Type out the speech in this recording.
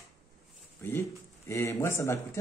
Vous voyez? Et moi, ça m'a coûté